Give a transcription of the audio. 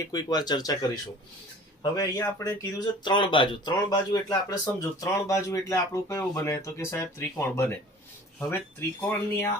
કોઈક વાર ચર્ચા કરીશું. હવે અહીંયા આપણે કીધું છે ત્રણ બાજુ. ત્રણ બાજુ એટલે આપણે સમજો, ત્રણ બાજુ એટલે આપણું કયો બને? તો કે સાહેબ, ત્રિકોણ બને. હવે ત્રિકોણની આ